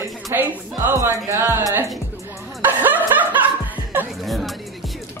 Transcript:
Taste. Oh my God. Man.